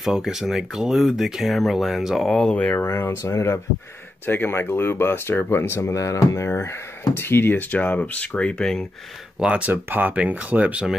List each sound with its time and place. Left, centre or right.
0.1 s speech: centre
2.5 s speech: left
2.8 s speech: left
3.3 s speech: left
4.3 s speech: left
7.2 s speech: left
9.4 s speech: centre
9.8 s speech: right
10.1 s speech: right